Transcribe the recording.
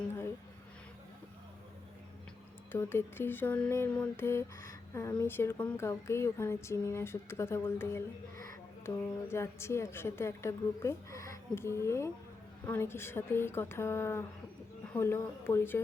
হয়। তো 33 জনের মধ্যে আমি সেরকম কাউকেই ওখানে চিনি না, সত্যি কথা বলতে গেলে। তো যাচ্ছি একসাথে একটা গ্রুপে, গিয়ে অনেকের সাথেই কথা হলো, পরিচয়।